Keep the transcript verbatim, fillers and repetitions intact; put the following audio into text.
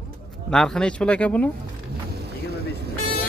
Narxi nechi pul aka buni? Yigirma besh ming.